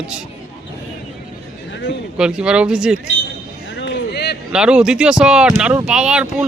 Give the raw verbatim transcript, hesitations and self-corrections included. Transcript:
Goalkeeper Abhijit. নাড়ু দ্বিতীয় shot, নাড়ুর powerful.